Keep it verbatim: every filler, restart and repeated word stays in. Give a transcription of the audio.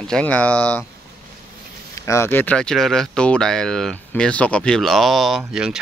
អញ្ចឹងអឺគេត្រូវជ្រើសរើសទូដែលមានសុខភាពល្អយើង។